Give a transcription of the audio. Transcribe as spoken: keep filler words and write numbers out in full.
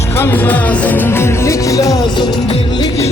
Kan lazım, birlik lazım, birlik.